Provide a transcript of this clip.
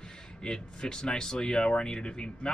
It fits nicely where I needed to be